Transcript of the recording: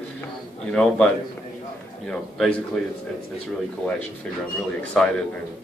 You know, but you know, basically it's a really cool action figure. I'm really excited, and